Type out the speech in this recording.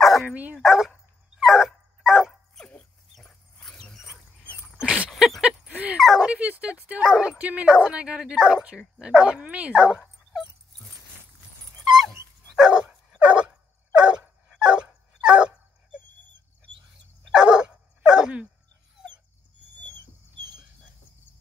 Picture of you. What if you stood still for like 2 minutes and I got a good picture? That'd be amazing.